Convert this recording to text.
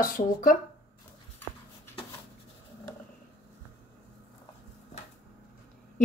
Açúcar.